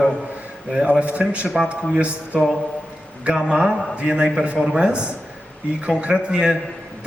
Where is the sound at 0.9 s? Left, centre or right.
Right.